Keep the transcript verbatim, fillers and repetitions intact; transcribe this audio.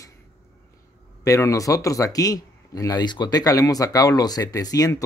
Pero nosotros aquí en la discoteca le hemos sacado los setecientos.